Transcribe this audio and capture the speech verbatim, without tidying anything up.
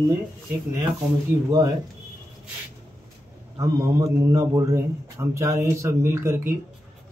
में एक नया कमेटी हुआ है। हम मोहम्मद मुन्ना बोल रहे हैं। हम चाह रहे हैं सब मिल करके।